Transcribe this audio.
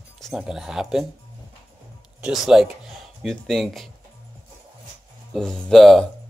It's not going to happen. Just like you think the